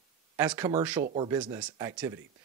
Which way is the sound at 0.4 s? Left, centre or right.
Centre.